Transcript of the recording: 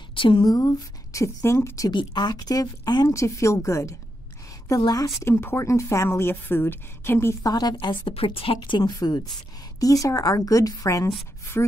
To move, to think, to be active, and to feel good. The last important family of food can be thought of as the protecting foods. These are our good friends, fruits.